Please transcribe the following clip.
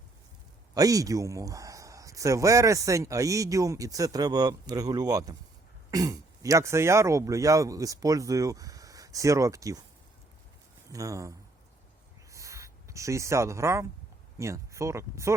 Оїдіуму. Це вересень, оїдіум, і це треба регулювати. Як це я роблю? Я використовую сероактив. 60 грам, ні, 40, 40.